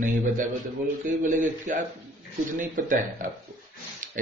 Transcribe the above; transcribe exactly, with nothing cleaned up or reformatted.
नहीं पता तो बोले कहीं बोलेगा कि आप कुछ नहीं पता है आपको।